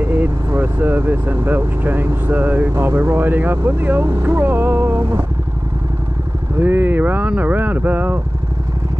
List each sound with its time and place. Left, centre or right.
0.0 s speech: right
6.6 s speech: right